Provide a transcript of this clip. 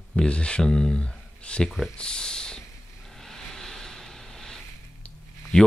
Musician Secrets. You